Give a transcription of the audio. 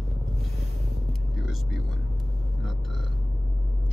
USB one, not the.